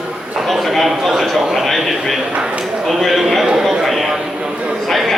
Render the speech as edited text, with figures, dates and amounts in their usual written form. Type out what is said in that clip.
2015-2016ဘဏ္ဍာရေးနှစ်အတွင်းကုန်သွယ်လုပ်ငန်းကိုကောက်ခံရန်ဆိုင်းငံ့။